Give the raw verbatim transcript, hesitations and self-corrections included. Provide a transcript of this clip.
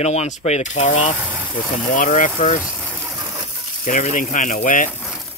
Gonna wanna spray the car off with some water at first. Get everything kinda wet.